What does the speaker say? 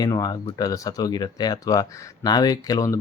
ಏನೋ ಆಗಿಬಿಟ್ಟು ಅದು ಸತ್ತೋಗಿರುತ್ತೆ, ಅಥವಾ ನಾವೇ ಕೆಲವೊಂದು.